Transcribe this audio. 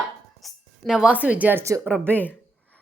നവാസ് വിചാരിച്ചു, റബ്ബേ.